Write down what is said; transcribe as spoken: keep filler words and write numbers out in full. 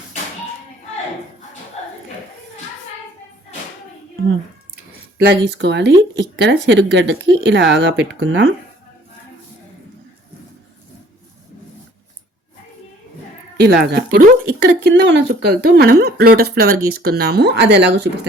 ఇలా గీసుకోవాలి. ఇక్కడ చెరుగ్గడ్డకి ఇలాగా పెట్టుకుందాం. ఇలాగా. ఇప్పుడు ఇక్కడ కింద ఉన్న చుక్కలతో మనం లోటస్ ఫ్లవర్ గీసుకుందాము. అది ఎలాగో చూపిస్తాను.